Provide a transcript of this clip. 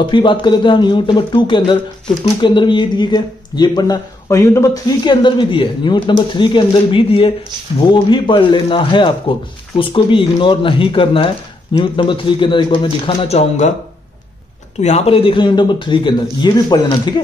और फिर बात कर लेते हैं हम यूनिट नंबर 2 के अंदर, तो 2 के अंदर भी ये दिए गए, ये पढ़ना। और यूनिट नंबर 3 के अंदर भी दिए, यूनिट नंबर 3 के अंदर भी दिए, वो भी पढ़ लेना है आपको, उसको भी इग्नोर नहीं करना है। यूनिट नंबर 3 के अंदर एक बार मैं दिखाना चाहूंगा, तो यहाँ पर ये देख रहे हैं यूनिट नंबर 3 के अंदर, ये भी पढ़ लेना, ठीक है।